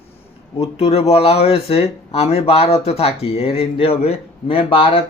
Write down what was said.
উত্তরে বলা হয়েছে আমি ভারতে থাকি। এর হিন্দি হবে মে ভারত।